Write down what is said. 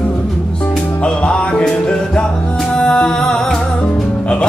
A lark and a dove.